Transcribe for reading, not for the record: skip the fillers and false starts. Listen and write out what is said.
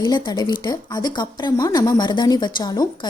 கையில் தடவிட்டு அதுக்கப்புறமா நம்ம மருதாணி வச்சாலும்.